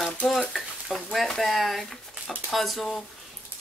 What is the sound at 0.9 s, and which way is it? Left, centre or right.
Speech, centre.